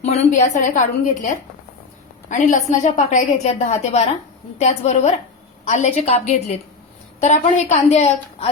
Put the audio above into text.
म्हणून बिया सगळ्या काढून घेतल्यात आणि लसणाच्या पाकळ्या घेतल्यात 10 ते 12, त्याचबरोबर आल्याचे काप घेतलेत. तर आपण हे कांदे.